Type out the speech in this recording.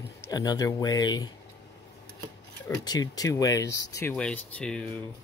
Another way, or two ways to